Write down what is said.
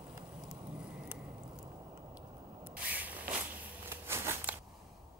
(no speech)